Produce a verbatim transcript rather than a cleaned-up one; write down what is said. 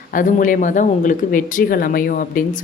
அது மூலயமா தான் உங்களுக்கு வெற்றிகள் அமையும் அப்படின்னு.